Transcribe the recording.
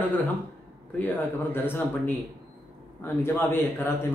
அனுகிரகம் போய் அதுக்கப்புறம் தரிசனம் பண்ணி நிஜமாகவே கராத்தே.